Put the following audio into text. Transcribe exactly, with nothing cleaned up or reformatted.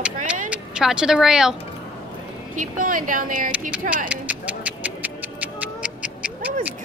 Friend. Trot to the rail. Keep going down there. Keep trotting. That was